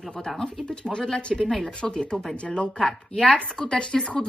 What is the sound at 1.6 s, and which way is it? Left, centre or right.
Speech, left.